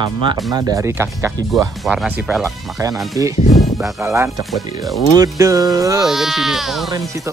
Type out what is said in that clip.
Sama warna dari kaki-kaki gua, warna si velg. Makanya nanti bakalan cocok buat dia. Waduh, ya kan sini orange, itu.